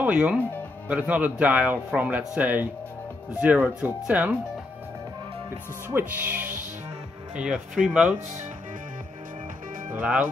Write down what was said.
Volume, but it's not a dial from, let's say, 0 till 10. It's a switch. And you have three modes: loud,